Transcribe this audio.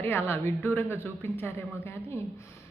అలా విడ్డూరంగా చూపించారేమో కానీ.